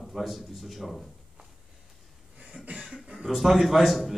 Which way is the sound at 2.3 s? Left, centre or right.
Centre.